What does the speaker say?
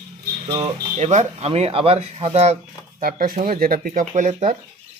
তো এবার আমি আবার সাদা তারটার সঙ্গে যেটা পিক আপ কয়েলের তার,